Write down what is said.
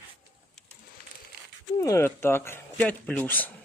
Ну і так, 5 плюс.